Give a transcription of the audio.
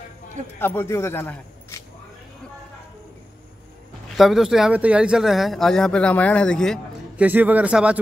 अब बोलती है उधर जाना है। तो अभी दोस्तों यहाँ पे तैयारी चल रहा है। आज यहाँ पे रामायण है, देखिए केसी वगैरह सब आ चुके।